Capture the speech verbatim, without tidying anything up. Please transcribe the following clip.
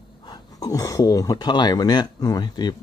โอ้โห เท่าไหร่วะเนี่ยหน่วยสิบ